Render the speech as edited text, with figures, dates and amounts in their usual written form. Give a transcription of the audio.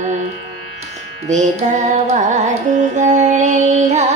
ವೇದವಾದಿಗಳೆಲ್ಲ.